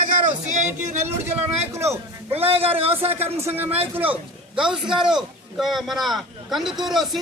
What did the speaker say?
గారు సిఐటి నెల్లూరు జిల్లా నాయకులు, పుల్లయ్య గారు వ్యవసాయ కార్మిక సంఘ నాయకులు, గౌస్ గారు మన కందుకూరు.